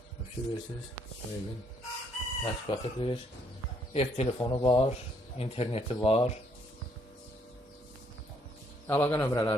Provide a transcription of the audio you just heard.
Fikir verirsiniz, bu evin mətbəxidir. Ev telefonu var, interneti var. Əlaqə nömrələri.